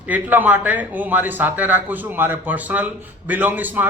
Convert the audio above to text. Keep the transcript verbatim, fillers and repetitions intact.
એટલા માટે હું મારી સાથે રાખું છું. મારે પર્સનલ બિલોંગિંગ્સમાં.